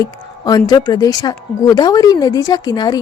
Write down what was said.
आंध्र प्रदेशात गोदावरी नदीच्या किनारी.